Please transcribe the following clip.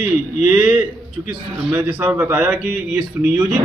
ये चूंकि मैं जैसा बताया कि ये सुनियोजित।